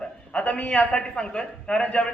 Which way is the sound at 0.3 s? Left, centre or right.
Left.